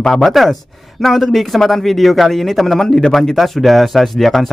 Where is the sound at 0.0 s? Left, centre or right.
Centre.